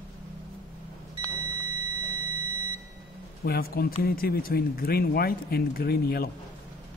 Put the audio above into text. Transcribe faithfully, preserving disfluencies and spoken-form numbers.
We have continuity between green white and green yellow.